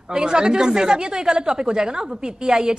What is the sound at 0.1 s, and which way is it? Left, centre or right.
A woman's voice, right.